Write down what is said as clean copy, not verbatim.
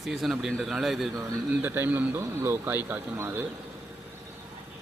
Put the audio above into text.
Season அப்படின்றதுனால இது இந்த டைமில் மட்டும் இவ்வளோ காய் காய்க்குமா அது.